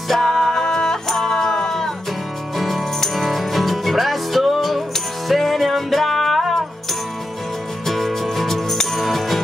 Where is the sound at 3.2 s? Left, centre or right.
Centre.